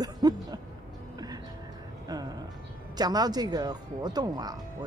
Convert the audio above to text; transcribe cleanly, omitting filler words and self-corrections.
讲到这个活动啊，我。